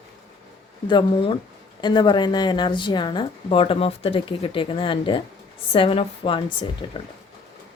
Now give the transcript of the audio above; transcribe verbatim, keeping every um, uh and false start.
The moon എന്ന് പറയുന്ന എനർജിയാണ് bottom of the deck കിട്ടിയേക്കുന്നത്. And seven of wands കിട്ടിയിട്ടുണ്ട്.